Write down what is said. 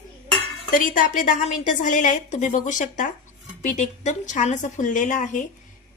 तर इथं आपले 10 मिनटं झालेले आहेत. तुम्ही बघू शकता, पीठ एकदम छान असं फुललेलं आहे.